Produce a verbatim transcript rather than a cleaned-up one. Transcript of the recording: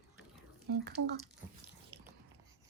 응, 큰 거.